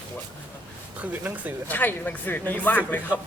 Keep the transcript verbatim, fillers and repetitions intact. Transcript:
คือหนังสือครับ ใช่หนังสือดีมากเลยครับ